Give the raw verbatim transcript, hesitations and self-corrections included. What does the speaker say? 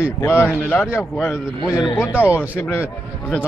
¿Jugabas en el área, jugabas muy en punta o siempre?